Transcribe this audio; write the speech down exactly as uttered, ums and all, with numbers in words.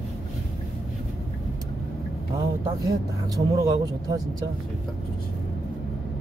아우, 딱 해, 딱 저물어 가고 좋다 진짜. 딱 좋지.